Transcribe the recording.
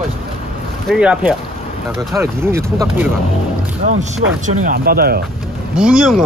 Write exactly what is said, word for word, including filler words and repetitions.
여기 앞에요. 야, 그 차라리 누룽지 통닭구이를 가. 형, 씨발, 오천 원이 안 받아요. 뭉이 형.